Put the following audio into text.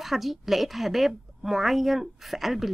دي لقيتها باب معين في قلب.